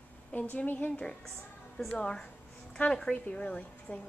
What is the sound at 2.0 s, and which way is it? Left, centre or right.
A woman's voice, centre.